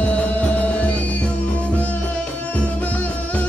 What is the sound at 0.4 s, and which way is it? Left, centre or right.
Music, left.